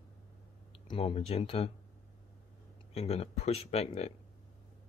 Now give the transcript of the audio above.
More magenta. I'm going to push back that.